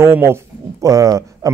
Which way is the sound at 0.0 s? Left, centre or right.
Right.